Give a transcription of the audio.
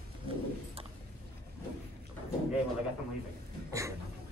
Okay, well, I guess I'm leaving.